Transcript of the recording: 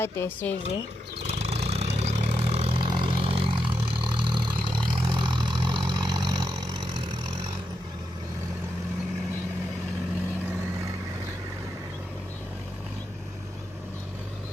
Te sei je.